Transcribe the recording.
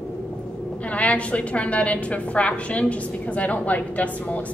And I actually turned that into a fraction just because I don't like decimal.